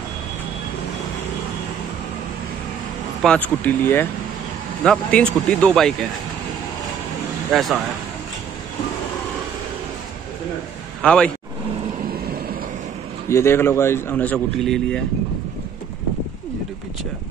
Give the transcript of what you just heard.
5 scooty ली है ना, 3 scooty 2 bike है, ऐसा है। हाँ भाई ये देख लो गाइस, हमने स्कूटी ले ली है, ये पीछे।